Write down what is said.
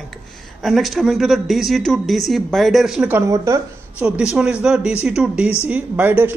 And next coming to the DC to DC bidirectional converter. So this one is the DC to DC bidirectional.